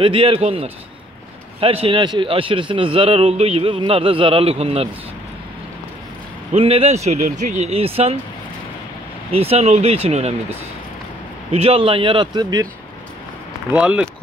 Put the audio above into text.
Ve diğer konular. Her şeyin aşırısının zarar olduğu gibi bunlar da zararlı konulardır. Bunu neden söylüyorum? Çünkü insan, insan olduğu için önemlidir. Yüce Allah'ın yarattığı bir varlık.